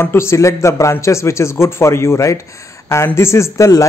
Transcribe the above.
Want to select the branches which is good for you, right? And this is the